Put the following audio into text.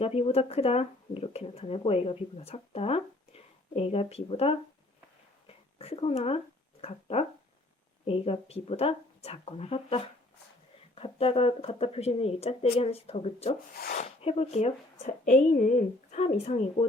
B보다 크다 이렇게 나타내고 A가 B보다 작다, A가 B보다 크거나 같다, A가 B보다 작거나 같다. 같다 표시는 이 짝대기 하나씩 더 긋죠? 해볼게요. 자, A는 3 이상이고.